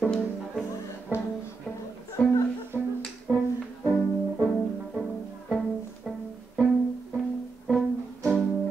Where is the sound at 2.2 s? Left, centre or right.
Left.